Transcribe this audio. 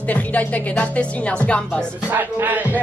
Te gira y te quedaste sin las gambas.